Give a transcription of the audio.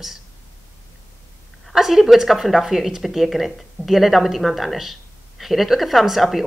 As hierdie boodskap vandag vir jou iets beteken het, deel dit dan met iemand anders. Gee dit ook 'n thumbs up.